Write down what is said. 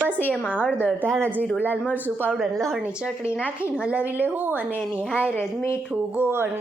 પછી એમાં હળદર, ધાણા જીરું, લાલ મરચું પાવડર, લસણની ચટણી નાખીને હલાવી લેવું અને એની હારે જ મીઠું, ગોળ.